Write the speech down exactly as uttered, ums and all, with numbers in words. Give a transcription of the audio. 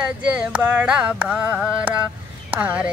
जे बड़ा भारा। अरे।